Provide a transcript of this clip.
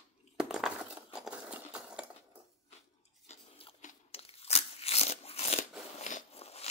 (no speech)